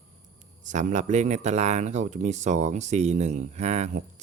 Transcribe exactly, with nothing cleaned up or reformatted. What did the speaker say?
สำหรับเลขในตารางนะครับจะมี สอง สี่ หนึ่ง ห้า หก